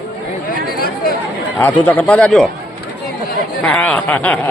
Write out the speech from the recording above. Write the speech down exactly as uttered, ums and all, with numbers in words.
હા, તું તો કરતા જાજો. હા.